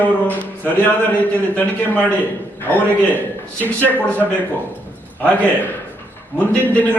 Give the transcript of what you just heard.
ಅವರು ಸರಿಯಾದ ರೀತಿಯಲ್ಲಿ ತನಿಖೆ ಮಾಡಿ ಅವರಿಗೆ ಶಿಕ್ಷೆ ಕೊಡಿಸಬೇಕು. ಹಾಗೆ ಮುಂದಿನ ದಿನಗಳ.